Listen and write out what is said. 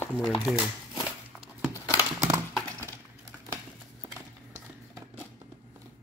Somewhere in here.